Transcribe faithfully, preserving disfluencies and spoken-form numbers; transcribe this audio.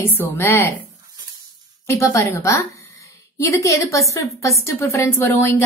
Isomer. இப்ப பாருங்கப்பா, இதுக்கு எது first first preference வரும்? இங்க.